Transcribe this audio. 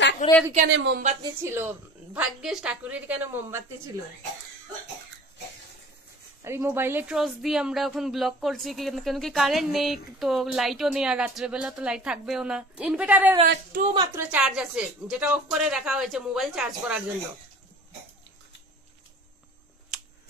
ঠাকুরের এখানে মোমবাতি ছিল, ভাগ্যেশ ঠাকুরের এখানে মোমবাতি ছিল। আর এই মোবাইলে টর্চ দিয়ে আমরা এখন ব্লক করছি, কেন কি কারেন্ট নেই, তো লাইটও নেই, আর রাত্রেবেলা তো লাইট থাকবেও না। ইনভার্টারের একটু মাত্র চার্জ আছে, যেটা অফ করে রাখা হয়েছে মোবাইল চার্জ করার জন্য।